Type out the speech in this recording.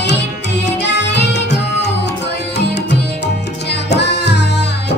गए गोकुल में। क्षमा।